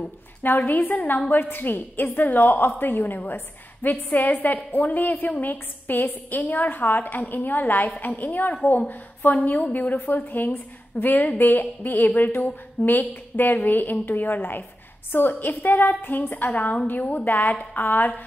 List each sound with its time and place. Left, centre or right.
0.4 s a woman's voice: left